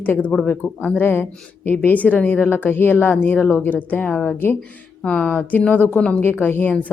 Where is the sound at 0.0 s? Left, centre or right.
Left.